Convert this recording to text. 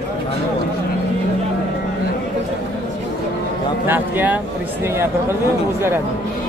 Naqdga ham, pressga ham bir xilmi, o'zgaradi?